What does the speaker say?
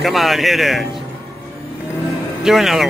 Come on, hit it. Do another